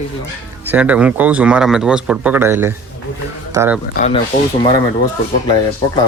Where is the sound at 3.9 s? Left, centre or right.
Centre.